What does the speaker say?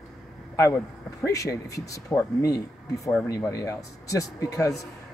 I would appreciate if you'd support me before anybody else, just because.